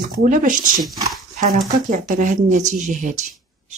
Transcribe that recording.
الكوله باش تشد بحال هكا، كيعطينا هاد النتيجة هادي.